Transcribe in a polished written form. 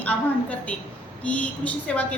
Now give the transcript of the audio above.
आवाहन करते की कृषी सेवा.